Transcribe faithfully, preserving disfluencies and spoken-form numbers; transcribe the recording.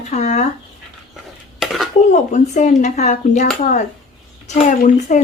นะคะ กุ้งอบวุ้นเส้นนะคะ คุณย่าก็ แช่วุ้นเส้น